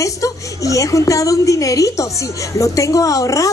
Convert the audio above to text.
Esto y he juntado un dinerito, sí, lo tengo ahorrado.